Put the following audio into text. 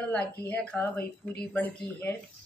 लागी है, हाँ भाई पूरी बन गई है।